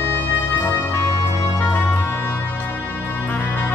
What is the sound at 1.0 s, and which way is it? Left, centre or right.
Music, left.